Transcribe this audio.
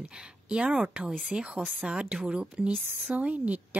ইয়াৰ অৰ্থ হৈছে সঁচা, ধুৰূপ, নিশ্চয়, নিত্য।